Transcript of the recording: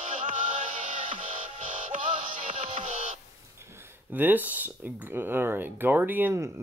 This, alright, Guardian.